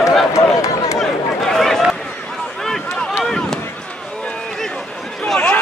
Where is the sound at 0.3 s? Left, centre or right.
Left.